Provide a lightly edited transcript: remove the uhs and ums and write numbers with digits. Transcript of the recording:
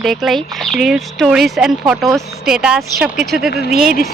দেখলেই reels, stories and photos, status সব কিছুতে তো দিয়েই দিছি।